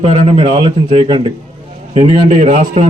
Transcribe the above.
మీరు ఆలోచన చేయకండి. ఎందుకంటే ఈ రాష్ట్రాన్ని